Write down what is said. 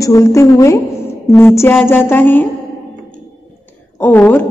झूलते हुए नीचे आ जाता है और।